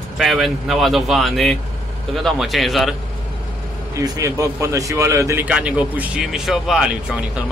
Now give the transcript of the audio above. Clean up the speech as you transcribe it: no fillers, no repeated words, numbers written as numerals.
Pełen, naładowany. To wiadomo, ciężar. I już mnie bok podnosiło, ale delikatnie go puściłem i się obalił ciągnik.